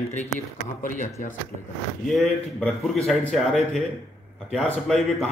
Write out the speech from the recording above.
Entry की, कहाँ पर ये हथियार सप्लाई कर रहे थे? ये ठीक भरतपुर की साइड से आ रहे थे। हथियार सप्लाई वे कहाँ